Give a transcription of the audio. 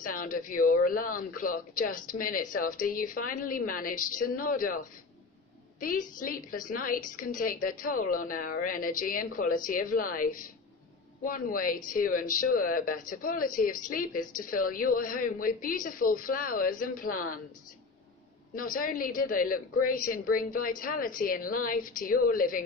Sound of your alarm clock just minutes after you finally manage to nod off. These sleepless nights can take their toll on our energy and quality of life. One way to ensure a better quality of sleep is to fill your home with beautiful flowers and plants. Not only do they look great and bring vitality and life to your living